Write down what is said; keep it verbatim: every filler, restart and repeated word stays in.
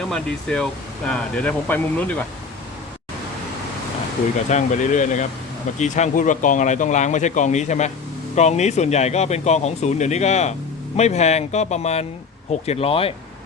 น้ำมันดีเซลอ่าเดี๋ยวเดี๋ยวผมไปมุมนู้นดีกว่า อ่าคุยกับช่างไปเรื่อยๆนะครับ เมื่อกี้ช่างพูดว่ากรองอะไรต้องล้างไม่ใช่กรองนี้ใช่ไหมกรองนี้ส่วนใหญ่ก็เป็นกรองของศูนย์เดี๋ยวนี้ก็ไม่แพงก็ประมาณ หกเจ็ดร้อย